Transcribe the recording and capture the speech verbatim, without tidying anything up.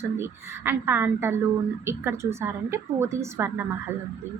ఉంది. అండ్ ప్యాంటలూన్ ఇక్కడ చూసారంటే పోతీస్ స్వర్ణ మహల్ ఉంది.